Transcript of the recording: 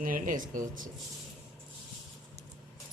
వేసుకోవచ్చు.